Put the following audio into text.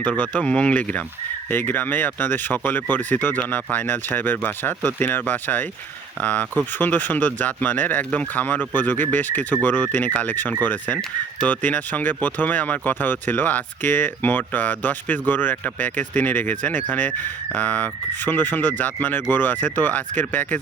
অন্তর্গত মুংলি গ্রাম। এই গ্রামেই আপনাদের সকলে পরিচিত জনাব ফাইনাল সাহেবের বাসা। তো তিনার বাসায় খুব সুন্দর সুন্দর জাতমানের একদম খামার উপযোগী বেশ কিছু গরু তিনি কালেকশন করেছেন। তো তিনার সঙ্গে প্রথমে আমার কথা হচ্ছিল, আজকে মোট 10 পিস গরুর একটা প্যাকেজ তিনি রেখেছেন। এখানে সুন্দর সুন্দর জাতমানের গরু আছে। তো আজকের প্যাকেজ।